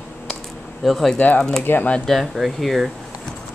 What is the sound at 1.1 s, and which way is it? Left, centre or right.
Speech, left.